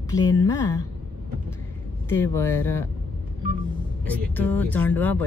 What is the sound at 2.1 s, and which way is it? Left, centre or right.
Speech, centre.